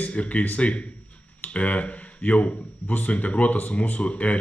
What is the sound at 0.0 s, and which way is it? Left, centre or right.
Speech, left.